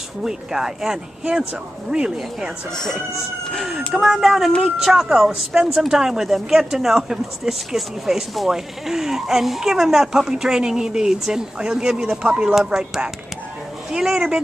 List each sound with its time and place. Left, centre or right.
0.2 s speech: centre
2.7 s speech: centre
3.5 s speech: centre